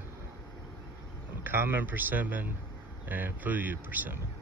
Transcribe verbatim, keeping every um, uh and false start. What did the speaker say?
Common persimmon and Fuyu persimmon.